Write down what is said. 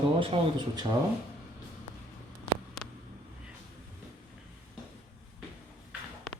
샤워기도 좋죠.